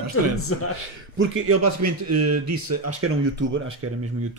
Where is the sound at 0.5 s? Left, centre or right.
Left.